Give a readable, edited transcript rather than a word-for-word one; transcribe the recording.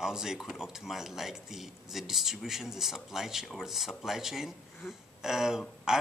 How they could optimize like the distribution, the supply chain, or the supply chain. I